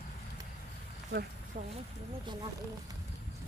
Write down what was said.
มาส่งมาเดี๋ยวแม่จะล้างเอง